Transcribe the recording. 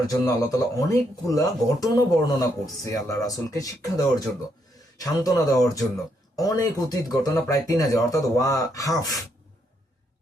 জন্য আল্লাহ তাআলা অনেকগুলা ঘটনা বর্ণনা করছে আল্লাহ রাসূলকে শিক্ষা দেওয়ার জন্য, সান্ত্বনা দেওয়ার জন্য। অনেক অতীত ঘটনা, প্রায় 3000, অর্থাৎ হাফ।